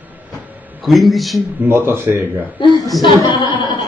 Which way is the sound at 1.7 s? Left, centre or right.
Right.